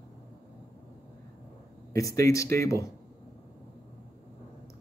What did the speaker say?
It stayed stable.